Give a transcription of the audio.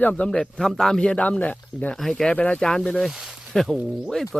ย่อมสำเร็จทำตามเฮียดำเนี่ยให้แกเป็นอาจารย์ไปเลย โอ้ยตัว